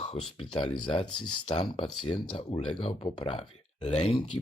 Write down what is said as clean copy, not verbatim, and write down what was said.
Hospitalizacji stan pacjenta ulegał poprawie. Lęki.